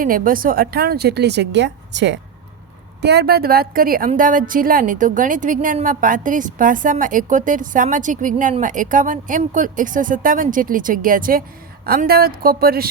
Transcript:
298 જેટલી જગ્યા છે. ત્યારબાદ વાત કરીએ અમદાવાદ જિલ્લાની, તો ગણિત વિજ્ઞાનમાં 35, ભાષામાં 71, સામાજિક વિજ્ઞાનમાં 51, એમ કુલ 157 જેટલી જગ્યા છે. અમદાવાદ કોર્પોરેશન.